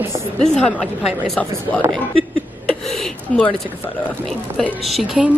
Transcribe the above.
This is how I'm occupying myself, is vlogging. Lorna took a photo of me, but she came.